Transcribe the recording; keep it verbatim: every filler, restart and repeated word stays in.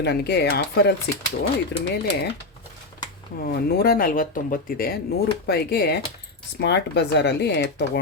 ನನಗೆ ಆಫರಲ್ಲಿ ಸಿಕ್ತು. ಇದ್ರ ಮೇಲೆ ನೂರ ನಲ್ವತ್ತೊಂಬತ್ತಿದೆ. ನೂರು ರೂಪಾಯಿಗೆ ಸ್ಮಾರ್ಟ್ ಬಜಾರಲ್ಲಿ ತೊಗೊಂಡು.